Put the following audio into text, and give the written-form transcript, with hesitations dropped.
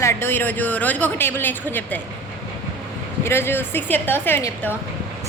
లడ్డు ఈరోజు రోజుకు ఒక టేబుల్ నేర్చుకుని చెప్తాయి. ఈరోజు 6 చెప్తావా, 7 చెప్తావా?